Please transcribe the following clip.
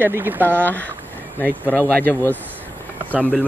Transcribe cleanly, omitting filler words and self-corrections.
Jadi kita naik perahu aja bos, sambil.